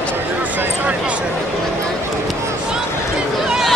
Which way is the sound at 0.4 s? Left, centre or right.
Right.